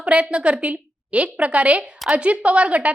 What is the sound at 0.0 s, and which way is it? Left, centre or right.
A woman's voice, right.